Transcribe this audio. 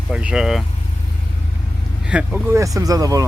Także ogólnie jestem zadowolony.